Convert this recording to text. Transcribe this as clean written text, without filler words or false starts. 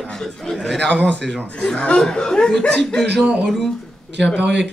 C'est énervant ces gens. C'est énervant. Au type de gens relou qui est apparu avec.